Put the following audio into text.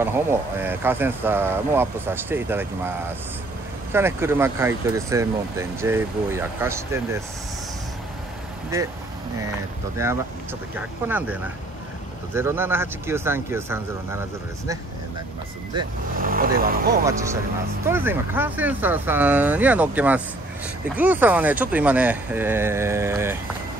の方も、カーセンサーもアップさせていただきます。じゃあね、車買取専門店 J ボーイ明石店です。で、電話ちょっと逆光なんだよな。0789393070ですね、なりますんで、お電話の方お待ちしております。とりあえず今カーセンサーさんには乗っけます。で、グーさんはね、ちょっと今ね、